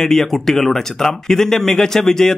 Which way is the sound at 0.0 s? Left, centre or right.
Centre.